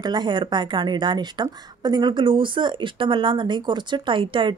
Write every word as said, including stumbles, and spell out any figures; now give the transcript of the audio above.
Hair പാക്കാണ് ഇടാൻ ഇഷ്ടം. അപ്പോൾ നിങ്ങൾക്ക് ലൂസ് ഇഷ്ടമല്ല എന്നുണ്ടെങ്കിൽ കുറച്ച് ടൈറ്റായിട്ട്.